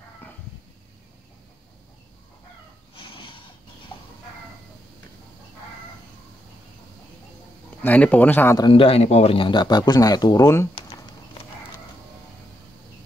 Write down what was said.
Nah, ini powernya sangat rendah, ini powernya tidak bagus, naik turun.